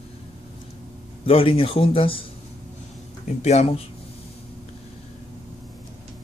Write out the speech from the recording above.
Dos líneas juntas, limpiamos.